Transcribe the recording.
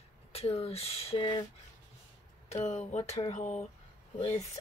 To share the waterhole with.